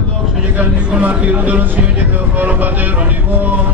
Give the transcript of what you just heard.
Δόξα και καλλινικόν μαρτύρων των Οσίων και Θεοφόρων Πατέρων ημών.